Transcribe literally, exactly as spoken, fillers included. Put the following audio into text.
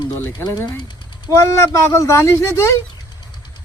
দলে খেলে রে ভাই? বললা পাগল, জানিস না তুই?